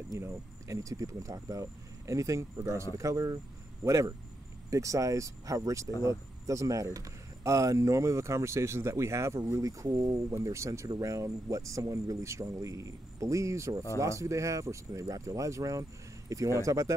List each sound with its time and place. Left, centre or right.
0.2 s speech: right